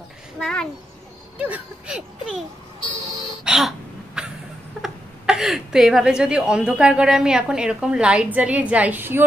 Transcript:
1 2 3। তো এভাবে যদি অন্ধকার করে আমি এখন এরকম লাইট জ্বালিয়ে যাই, শিওর।